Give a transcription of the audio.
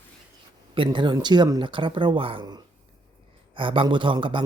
เป็นถนนเชื่อมนะครับระหว่าง บางบัวทองกับบาง